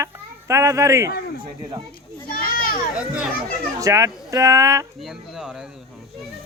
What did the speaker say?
তাড়াতাড়ি। চারটা।